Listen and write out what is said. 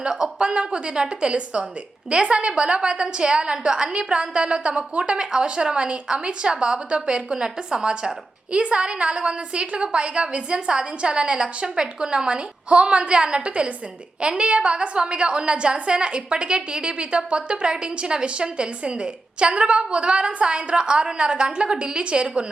ఒప్పందం కుదిరినట్టు తెలుస్తోంది. దేశాన్ని బలోపేతం చేయాలంటూ అన్ని ప్రాంతాల్లో తమ కూటమి అవసరమని అమిత్ షా బాబుతో పేర్కొన్నట్టు సమాచారం. ఈసారి 400 సీట్లకు పైగా విజయం సాధించాలనే లక్ష్యం పెట్టుకున్నామని హోంమంత్రి అన్నట్టు తెలిసింది. ఎన్డీఏ భాగస్వామిగా ఉన్న జనసేన ఇప్పటికే టీడీపీతో పొత్తు ప్రకటించిన విషయం తెలిసిందే. చంద్రబాబు బుధవారం సాయంత్రం 6:30 గంటలకు ఢిల్లీ చేరుకున్నారు.